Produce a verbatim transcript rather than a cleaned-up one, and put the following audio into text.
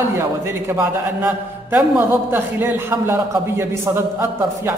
وذلك بعد أن تم ضبطه خلال حملة رقابية بصدد الترفيع.